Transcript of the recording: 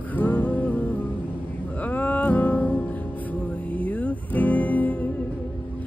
Come, oh, for you here.